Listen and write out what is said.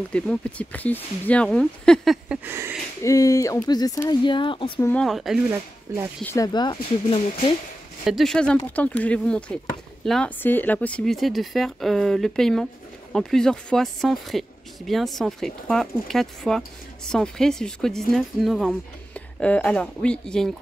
Donc des bons petits prix bien ronds. Et en plus de ça, il y a en ce moment, alors, elle est où la fiche là-bas, je vais vous la montrer. Il y a deux choses importantes que je vais vous montrer. Là, c'est la possibilité de faire le paiement en plusieurs fois sans frais. Je dis bien sans frais, 3 ou 4 fois sans frais, c'est jusqu'au 19 novembre. Alors oui, il y a une